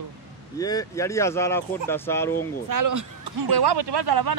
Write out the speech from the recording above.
Ye yali yazaalako dda Saalongo. Mbwe waabwe tebazaala baana.